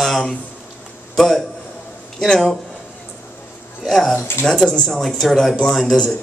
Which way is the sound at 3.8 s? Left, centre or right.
Centre.